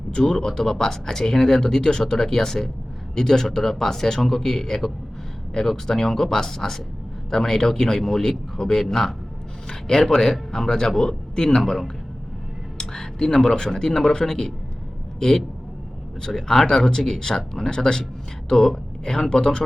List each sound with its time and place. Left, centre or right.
0.1 s speech: left
9.6 s speech: left
12.8 s speech: centre
16.2 s speech: centre
18.4 s speech: centre